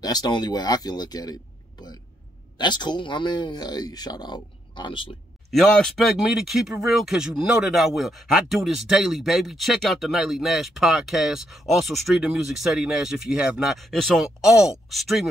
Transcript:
That's the only way I can look at it. But that's cool. I mean, hey, shout out, honestly. Y'all expect me to keep it real? Because you know that I will. I do this daily, baby. Check out the Nightly Nash podcast. Also, stream the music, Steady Nash, if you have not. It's on all streaming.